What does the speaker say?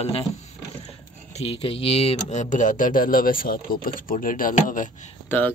है, ठीक है। ये बुरादा डाला हुआ है, साथ कोपेक्स पाउडर डाला हुआ है। ताकि।